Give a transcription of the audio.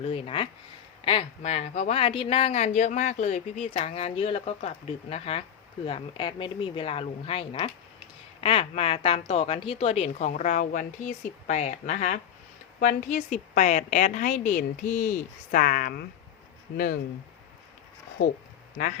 เลยนะ อ่ะมาเพราะว่าอาทิตย์หน้างานเยอะมากเลยพี่ๆจ๋างานเยอะแล้วก็กลับดึกนะคะเผื่อแอดไม่ได้มีเวลาลงให้นะ อ่ะมาตามต่อกันที่ตัวเด่นของเราวันที่ 18 นะคะ วันที่ 18 แอดให้เด่นที่ 3 1 6 นะคะ